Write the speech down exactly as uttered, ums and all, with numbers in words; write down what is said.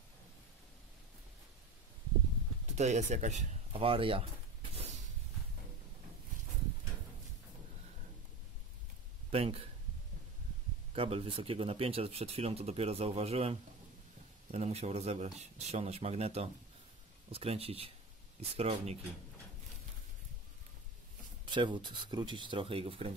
Tutaj jest jakaś awaria. Pękł kabel wysokiego napięcia. Przed chwilą to dopiero zauważyłem. Będę musiał rozebrać, ściągnąć magneto, odkręcić iskrownik i przewód skrócić trochę i go wkręcić.